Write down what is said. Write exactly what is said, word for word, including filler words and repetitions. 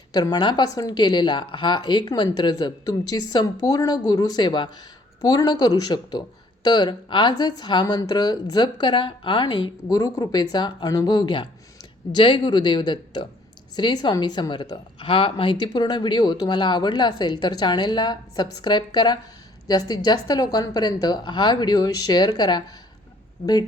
तर मनापासून केलेला हा एक मंत्र जप तुमची संपूर्ण गुरुसेवा पूर्ण करू शकतो. तर आजच हा मंत्र जप करा आणि गुरुकृपेचा अनुभव घ्या. जय गुरुदेव दत्त. श्री स्वामी समर्थ. हा माहितीपूर्ण व्हिडिओ तुम्हाला आवडला असेल तर चॅनेलला सबस्क्राईब करा, जास्तीत जास्त लोकांपर्यंत हा व्हिडिओ शेअर करा. भेट.